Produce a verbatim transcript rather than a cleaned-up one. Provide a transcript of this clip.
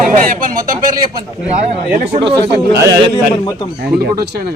చెప్పండి, మొత్తం పేర్లు చెప్పండి. మొత్తం.